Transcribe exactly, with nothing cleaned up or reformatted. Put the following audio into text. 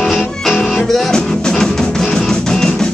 Remember that?